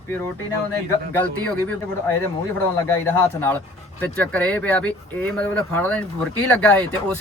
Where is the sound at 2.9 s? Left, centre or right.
Centre.